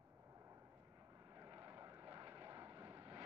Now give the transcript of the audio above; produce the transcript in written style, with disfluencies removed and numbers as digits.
(no speech)